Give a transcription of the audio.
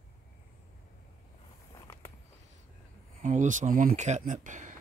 All this on one catnip.